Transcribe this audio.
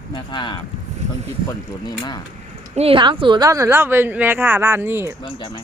แม่ค้าต้องคิดค้นสูตรนี้มาก นี่ถามสูตรเราหน่อยเราเป็นแม่ค้าร้านนี้ เบื้องใจไหม